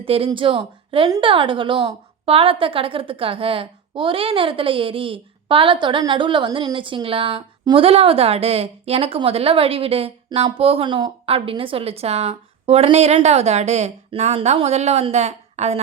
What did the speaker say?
தெரிஞ்சும் ரெண்டு ஆடுகளும் பாலத்தை கடக்கிறதுக்காக ஒரே நேரத்தில் ஏறி பாலத்தோட நடுவில் வந்து நின்றுச்சிங்களாம். முதலாவது ஆடு, எனக்கு முதல்ல வழிவிடு, நான் போகணும் அப்படின்னு சொல்லுச்சான். உடனே இரண்டாவது ஆடு, நான் தான் முதல்ல வந்தேன், அதனால்.